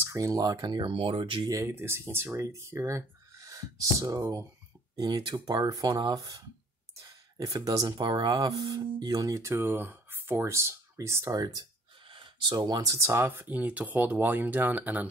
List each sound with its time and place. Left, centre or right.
0.1 s speech: right
1.5 s speech: right
4.9 s speech: right
9.3 s speech: right
11.3 s speech: right
12.4 s speech: right
12.9 s speech: right
13.6 s speech: right